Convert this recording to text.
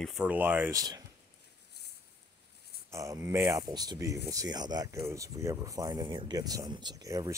Fertilized mayapples to be. We'll see how that goes if we ever find any or get some. It's like every